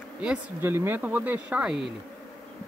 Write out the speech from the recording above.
Esse de alimento eu vou deixar ele.